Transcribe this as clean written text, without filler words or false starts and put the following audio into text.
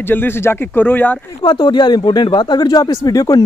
जल्दी से जाके करो यार। एक बात और यार, इंपॉर्टेंट बात, अगर जो आप इस वीडियो को